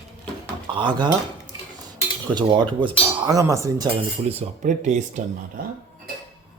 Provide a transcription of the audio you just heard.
బాగా కొంచెం వాటర్ పోసి బాగా మసలించాలండి పులుసు, అప్పుడే టేస్ట్ అన్నమాట.